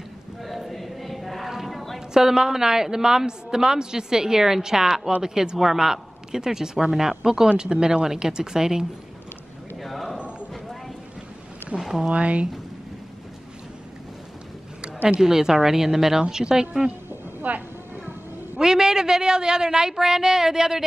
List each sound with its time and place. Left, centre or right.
0.4 s chant: centre
1.5 s a sound: centre
2.1 s a woman's voice: centre
9.8 s a sound: centre
11.7 s speech: right
15.1 s a woman's voice: centre
17.4 s speech: right
18.6 s a woman's voice: centre